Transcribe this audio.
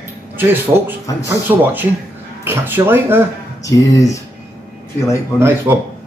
Cheers, folks. Thanks for watching. Catch you later. Cheers. See you later, buddy. Nice one.